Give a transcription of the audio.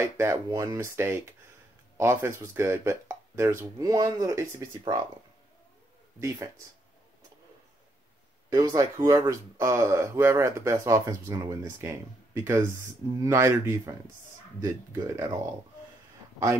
That one mistake, offense was good, but there's one little itsy bitsy problem. Defense. It was like whoever had the best offense was going to win this game because neither defense did good at all. I